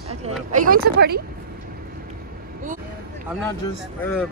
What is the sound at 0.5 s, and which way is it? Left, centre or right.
Speech, right.